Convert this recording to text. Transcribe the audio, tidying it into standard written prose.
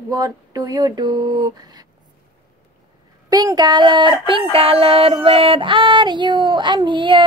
What do you do? Pink color, pink color, where are you? I'm here.